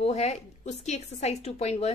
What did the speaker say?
वो है उसकी एक्सरसाइज 2.1।